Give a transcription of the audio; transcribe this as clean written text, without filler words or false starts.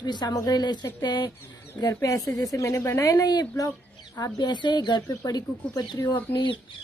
भी सामग्री ले सकते हैं घर पे। ऐसे जैसे मैंने बनाया ना ये ब्लॉक, आप भी ऐसे ही घर पे पड़ी कुकू पत्री हो अपनी।